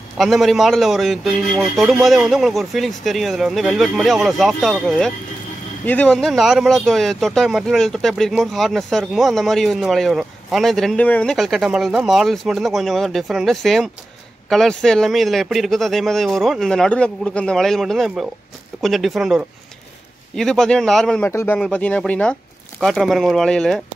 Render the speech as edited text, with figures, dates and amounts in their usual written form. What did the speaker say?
அந்த மாதிரி மாடலில் ஒரு உங்களுக்கு தொடும்போதே வந்து உங்களுக்கு ஒரு ஃபீலிங்ஸ் தெரியும். இதில் வந்து வெல்வெட் மாதிரி அவ்வளோ சாஃப்டாக இருக்கும். இது வந்து நார்மலாக தொட்டா மெட்டல் வளையல் தொட்டா எப்படி இருக்குமோ, ஹார்ட்னஸ்ஸாக இருக்குமோ அந்த மாதிரி வந்து வளையல் வரும். ஆனால் இது ரெண்டுமே வந்து கல்கட்டா மாடல் தான். மாடல்ஸ் மட்டும்தான் கொஞ்சம் கொஞ்சம் different. Same colours எல்லாமே இதில் எப்படி இருக்குதோ அதே மாதிரி வரும். இந்த நடுவில் கொடுக்க அந்த வளையல் மட்டும்தான் கொஞ்சம் டிஃப்ரெண்ட் வரும். இது பார்த்தீங்கன்னா normal metal bangle பார்த்தீங்கன்னா எப்படின்னா காட்டுற பாருங்க ஒரு வளையல்.